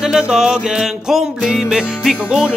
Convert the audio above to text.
Hele dagen, kom bli med, vi kan gå.